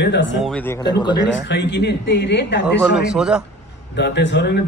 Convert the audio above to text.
Movie देखने को लग रहा है। सिखाई की ने? तेरे दादे गोलू सो जा। दादे सौरे ने।